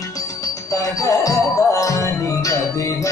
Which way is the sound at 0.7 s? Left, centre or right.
Left.